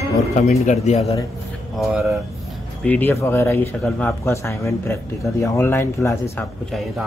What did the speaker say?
और कमेंट कर दिया करें। और PDF वगैरह की शक्ल में आपको असाइनमेंट, प्रैक्टिकल या ऑनलाइन क्लासेस आपको चाहिए तो।